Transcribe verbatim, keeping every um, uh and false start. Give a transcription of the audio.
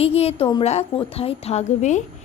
গিয়ে তোমরা কোথায় থাকবে?